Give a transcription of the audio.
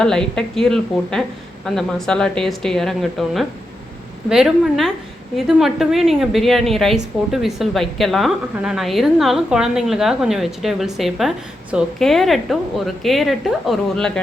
லைட்டாக கீரல் போட்டேன், அந்த மசாலா டேஸ்ட்டு இறங்கட்டும்னு. வெறுமனே இது மட்டுமே நீங்கள் பிரியாணி ரைஸ் போட்டு விசில் வைக்கலாம். ஆனால் நான் இருந்தாலும் குழந்தைங்களுக்காக கொஞ்சம் வெஜிடபிள்ஸ் சேர்ப்பேன். ஸோ கேரட்டும் ஒரு கேரட்டு ஒரு உருளைக்கிழங்கு.